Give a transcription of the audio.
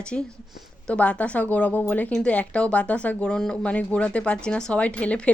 তো বাতাসা গড়াবো বলে কিন্তু একটাও বাতাসা গড়ানো মানে গড়াতে পারছি না, সবাই ঠেলে ফেলে।